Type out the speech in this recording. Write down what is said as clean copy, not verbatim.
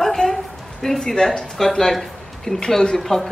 Okay, didn't see that. It's got like, you can close your pocket.